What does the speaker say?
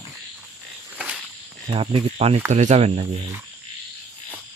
ভাই, আপনি কি পানির তলে যাবেন নাকি ভাই?